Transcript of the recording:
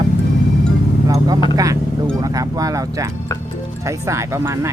เราก็มากะดูนะครับว่าเราจะ ใช้สายประมาณไหน